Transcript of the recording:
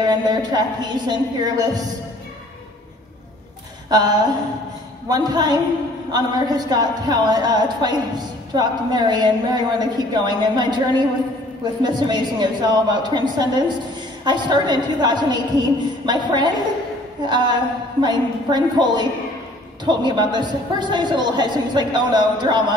And their trapeze and fearless. One time on America's Got Talent, twice dropped Mary, and Mary wanted to keep going. And my journey with Miss Amazing is all about transcendence. I started in 2018. My friend Coley told me about this. At first I was a little hesitant. He's like, oh no, drama.